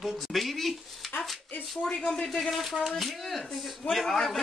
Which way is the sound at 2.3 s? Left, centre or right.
Centre.